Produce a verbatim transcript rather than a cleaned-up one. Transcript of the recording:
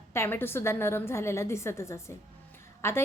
टॅमॅटोसुद्धा नरम झालेला दिसतच असेल. आता.